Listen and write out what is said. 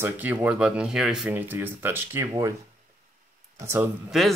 A keyboard button here if you need to use the touch keyboard. So this